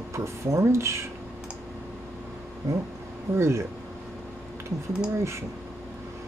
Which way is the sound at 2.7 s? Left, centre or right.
Right.